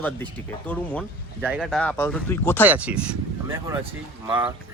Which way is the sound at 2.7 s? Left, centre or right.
Centre.